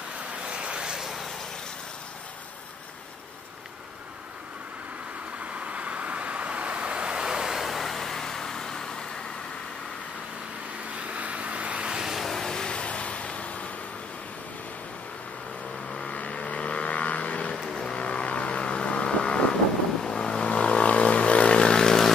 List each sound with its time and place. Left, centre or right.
0.4 s vehicle: right
5.5 s vehicle: right; by 9.2 s centre
11.1 s vehicle: right
11.8 s vehicle: centre
12.1 s vehicle: centre
12.4 s vehicle: centre
16.1 s vehicle: left
17.6 s vehicle: centre
17.9 s vehicle: left; by 22.1 s centre